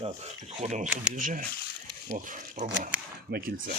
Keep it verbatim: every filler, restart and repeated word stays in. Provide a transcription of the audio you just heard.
Так, підходимо сюди вже. От, проба на кільце.